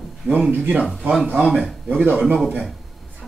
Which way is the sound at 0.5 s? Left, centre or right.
Right.